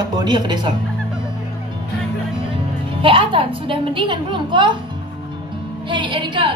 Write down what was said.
Bawa dia ke desa. Hei Atan, sudah mendingan belum kok? Hei Erika,